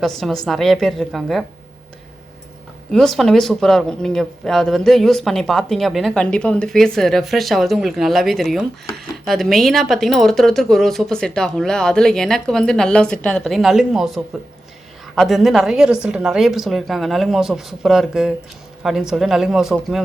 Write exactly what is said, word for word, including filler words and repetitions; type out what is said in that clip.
Customers நிறைய பேர் இருக்காங்க. யூஸ் பண்ணவே சூப்பராக இருக்கும். நீங்கள் அது வந்து யூஸ் பண்ணி பார்த்தீங்க அப்படின்னா கண்டிப்பாக வந்து ஃபேஸ் ரெஃப்ரெஷ் ஆகிறது உங்களுக்கு நல்லாவே தெரியும். அது மெயினாக பார்த்தீங்கன்னா ஒருத்தர் ஒருத்தருக்கு ஒரு ஒரு சோப்பு செட் ஆகும்ல. அதில் எனக்கு வந்து நல்லா செட் ஆனது பார்த்தீங்கன்னா நலுங்கு மாவு சோப்பு. அது வந்து நிறைய ரிசல்ட் நிறைய பேர் சொல்லியிருக்காங்க, நலுங்கு மாவு சோப்பு சூப்பராக இருக்குது அப்படின்னு சொல்லிட்டு. நலுங்கு மாவு சோப்புமே.